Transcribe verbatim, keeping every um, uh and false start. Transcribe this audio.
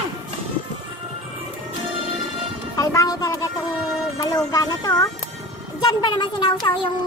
Salbahe talaga tong baluga na to. Diyan ba naman sinawsaw yung